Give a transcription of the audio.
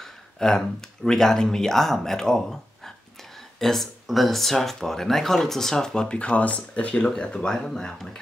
Regarding the arm at all, is the surfboard. And I call it the surfboard because if you look at the violin, I have my